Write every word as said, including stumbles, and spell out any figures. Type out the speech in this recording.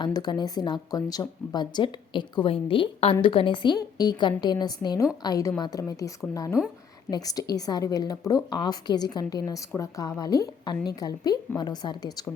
అందుకనేసి నాకు కొంచెం బడ్జెట్ ఎక్కువైంది. అందుకనేసి ఈ కంటైనర్స్ నేను ఐదు మాత్రమే తీసుకున్నాను. నెక్స్ట్ ఈసారి వెళ్ళినప్పుడు half KG containers కూడా కావాలి. అన్నీ కలిపి మరోసారి తెచ్చుకుంటాను.